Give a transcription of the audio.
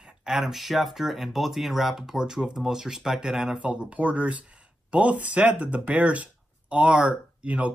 Adam Schefter and both Ian Rapoport, two of the most respected NFL reporters, both said that the Bears are,